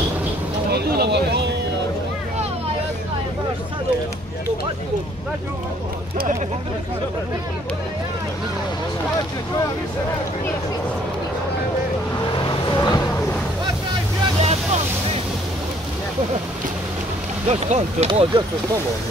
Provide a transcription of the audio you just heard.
Ja stanite, ba, djeco, stalo.